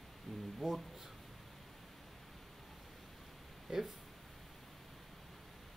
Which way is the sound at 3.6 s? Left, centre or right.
Centre.